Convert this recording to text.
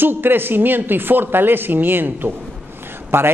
Su crecimiento y fortalecimiento. Para